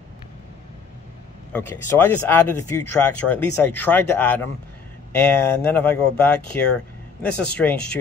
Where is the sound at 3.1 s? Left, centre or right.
Centre.